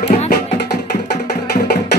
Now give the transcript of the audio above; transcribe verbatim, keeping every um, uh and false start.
(no speech)